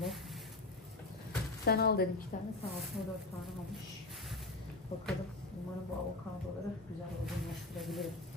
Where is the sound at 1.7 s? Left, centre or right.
Left.